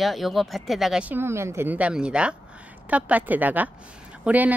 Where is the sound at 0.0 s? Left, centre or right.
Centre.